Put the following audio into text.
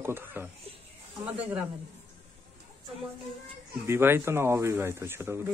কোথাকার? আমাদের গ্রামের। বিবাহিত না অবিবাহিত ছোট?